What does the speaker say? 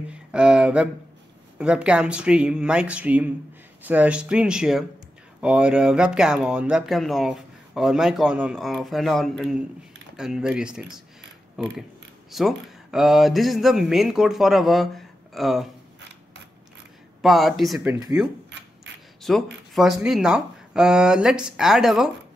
webcam stream, mic stream, screen share, or webcam on, webcam off, or mic on, on off, and on and various things. Okay, so this is the main code for our participant view. So firstly, now let's add our